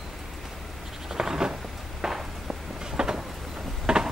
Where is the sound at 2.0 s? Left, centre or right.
Centre.